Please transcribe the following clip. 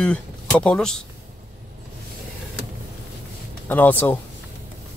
Cup holders, and also